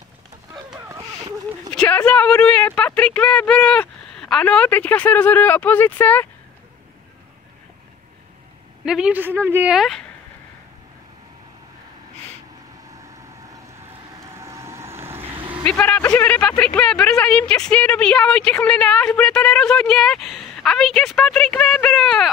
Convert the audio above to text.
V čele závodu je Patrik Weber. Ano, teďka se rozhoduje o pozice. Nevidím, co se tam děje. Vypadá to, že vede Patrik Weber, za ním těsně dobíhá Vojtěch Mlynář, bude to nerozhodně. A vítěz Patrik Weber!